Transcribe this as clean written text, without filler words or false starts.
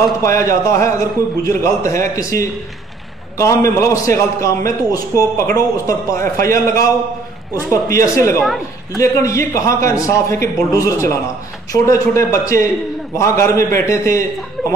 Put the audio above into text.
गलत पाया जाता है, अगर कोई गुजर गलत है किसी काम में, मुलव्वस है गलत काम में, तो उसको पकड़ो, उस पर FIR लगाओ, उस पर PSA लगाओ। लेकिन ये कहाँ का इंसाफ है कि बुलडोज़र चलाना। छोटे छोटे बच्चे वहाँ घर में बैठे थे।